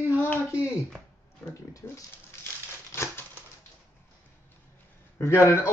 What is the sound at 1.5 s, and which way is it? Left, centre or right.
Speech, left.